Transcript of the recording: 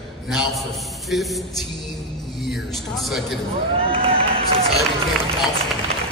Now for 15 years consecutively, since I became a councilman.